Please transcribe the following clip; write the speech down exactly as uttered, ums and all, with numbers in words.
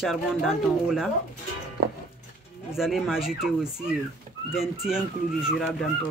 Charbon dans ton eau là. Vous allez m'ajouter aussi vingt et un clous de girofle dans ton.